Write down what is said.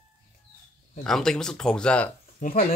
Am tei bwswk thokjak. Mungpha.